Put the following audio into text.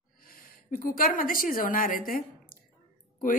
मी कुकरमध्ये शिजवणार आहे ते.